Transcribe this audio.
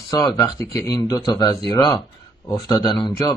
سال وقتی که این دو تا وزیرا افتادن اونجا.